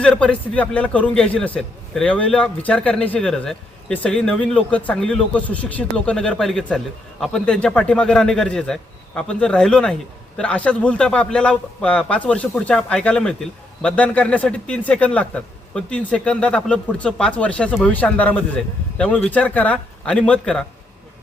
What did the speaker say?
जर परिस्थिती आपल्याला करून घ्यायची नसेल तर यावेळेला विचार करण्याची गरज आहे. हे सगळी नवीन लोक, चांगली लोक, सुशिक्षित लोक नगरपालिकेत चाललेत. आपण त्यांच्या पाठीमागे राहणे गरजेचं आहे. आपण जर राहिलो नाही तर अशाच भूलथापा आपल्याला 5 वर्ष पुढच्या ऐकायला मिळतील. मतदान करण्यासाठी 3 सेकंद लागतात, पण 3 सेकंदात आपलं पुढचं 5 वर्षाचं भविष्य अंधारामध्ये जाईल. त्यामुळे विचार करा आणि मत करा.